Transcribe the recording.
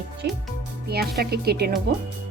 নিচ্ছি, পেঁয়াজটাকে কেটে নেবো।